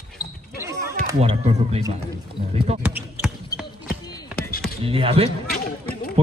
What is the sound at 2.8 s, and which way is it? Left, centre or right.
Speech, centre.